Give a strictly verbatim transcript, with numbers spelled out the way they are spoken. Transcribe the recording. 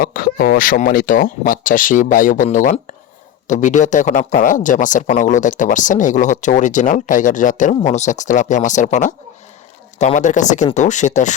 ও সম্মানিত মাছ চাষি ভাই ও বন্ধুগণ, তো ভিডিওতে এখন আপনারা যে মাছের পোনাগুলো দেখতে পাচ্ছেন, এগুলো হচ্ছে অরিজিনাল টাইগার জাতের মনোসেক্স তেলাপিয়া মাছের পোনা। তো আমাদের কাছে কিন্তু শীতের।